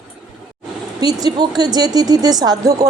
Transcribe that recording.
পিতৃপক্ষের যে তিথিতে শ্রাদ্ধ।